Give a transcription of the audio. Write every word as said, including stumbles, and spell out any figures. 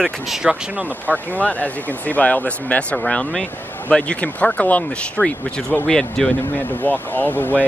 Bit of construction on the parking lot, as you can see by all this mess around me, but you can park along the street, which is what we had to do, and then we had to walk all the way.